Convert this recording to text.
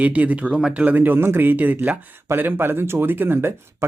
ചെയ്തിട്ടുള്ളൂ, മറ്റുള്ളതിന്റെ ഒന്നും ക്രിയേറ്റ് ചെയ്തിട്ടില്ല. പലരും പലതും ചോദിക്കുന്നുണ്ട്.